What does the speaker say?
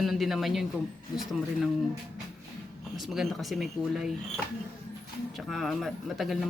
Ganun din naman yun kung gusto mo rin ng mas maganda kasi may kulay. Tsaka matagal na.